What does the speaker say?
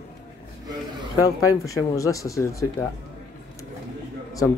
£12 for Schindler's List, I should have took that. Some.